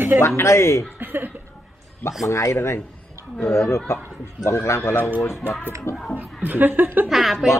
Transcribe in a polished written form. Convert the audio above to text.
បាក់អីបាក់មួយថ្ងៃហ្នឹងហើយផឹកបងខ្លាំងក៏ឡើងបត់ជុក ថាពេល។